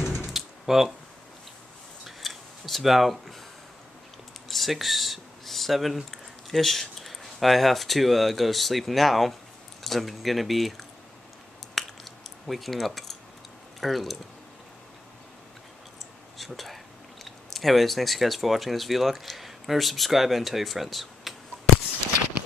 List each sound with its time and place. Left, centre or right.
0.0 s computer keyboard: left
0.3 s computer keyboard: centre
2.0 s scissors: centre
4.5 s typing: centre
6.5 s speech: centre
11.7 s keys jangling: centre
13.7 s speech: centre
16.3 s speech: centre